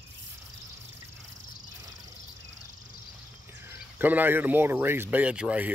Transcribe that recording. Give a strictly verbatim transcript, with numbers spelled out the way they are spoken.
Coming out here to more of the raised beds right here.